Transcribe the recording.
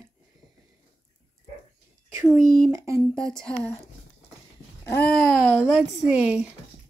Cream and butter. Oh, let's see.